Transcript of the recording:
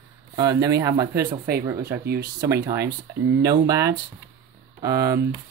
Then we have my personal favorite, which I've used so many times, Nomad.